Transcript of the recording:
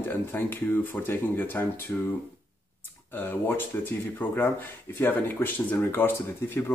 And thank you for taking the time to watch the TV program. If you have any questions in regards to the TV